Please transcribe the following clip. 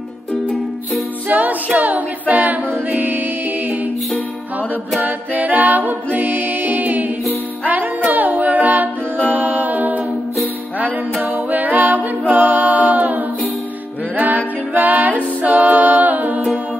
So show me family, all the blood that I will bleed. I don't know where I belong, I don't know where I went wrong, but I can write a song.